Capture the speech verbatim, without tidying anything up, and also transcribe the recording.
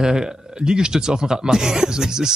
Liegestütze auf dem Rad machen. Also das ist